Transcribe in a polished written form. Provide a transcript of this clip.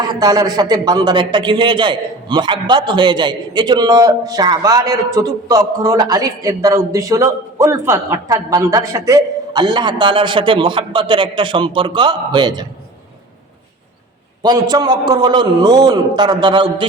তাআলার সাথে বান্দার একটা কি হয়ে যায়? মোহাব্বত হয়ে যায়। এজন্য শাবানের চতুর্থ অক্ষর হলো আলিফ, এর দ্বারা উদ্দেশ্য হলো উলফাত, অর্থাৎ বান্দার সাথে আল্লাহ তাআলার সাথে মোহাব্বতের একটা সম্পর্ক হয়ে যায়। পঞ্চম অক্ষর হলো নুন, তার দ্বারা উদ্দেশ্য।